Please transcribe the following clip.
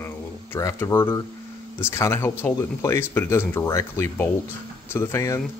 A little draft diverter. This kind of helps hold it in place, but it doesn't directly bolt to the fan.